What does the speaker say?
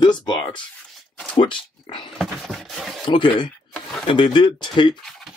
This box, which, okay, and they did tape.